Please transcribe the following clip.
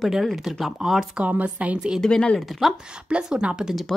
வேணாலும் எடுத்துருக்கலாம். Arts, commerce, science எது வேணாலும் எடுத்துக்கலாம். ப்ளஸ் ஒரு 45.